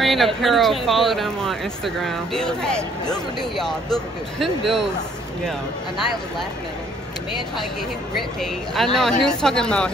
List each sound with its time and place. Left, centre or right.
0.0 s a sound: centre
0.4 s speech: centre
8.2 s speech: centre